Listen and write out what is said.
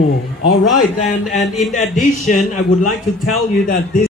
All right, and in addition, I would like to tell you that this